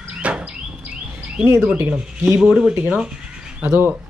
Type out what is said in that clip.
ഇനി ഏത് പൊട്ടിക്കണം? കീബോർഡ് പൊട്ടിക്കണോ അതോ?